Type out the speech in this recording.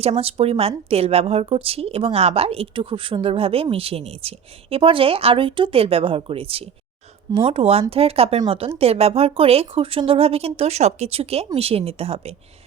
চামচ পরিমাণ তেল ব্যবহার করছি এবং আবার একটু খুব সুন্দরভাবে মিশিয়ে নিয়েছি। এ পর্যায়ে আরও একটু তেল ব্যবহার করেছি। মোট 1/3 কাপের মতন তেল ব্যবহার করে খুব সুন্দরভাবে কিন্তু সব কিছুকে মিশিয়ে নিতে হবে।